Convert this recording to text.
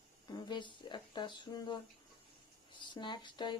বেশ একটা সুন্দর স্ন্যাক্স টাইপ।